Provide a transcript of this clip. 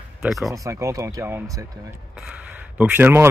D'accord. 650 en 47. Ouais. Donc finalement,